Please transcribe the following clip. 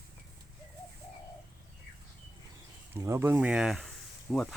นี่มาเบิ่งแม่งัว